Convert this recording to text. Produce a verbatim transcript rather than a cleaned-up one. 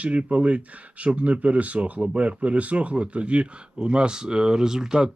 Полить, щоб не пересохло. Бо як пересохло, тоді у нас е, результат.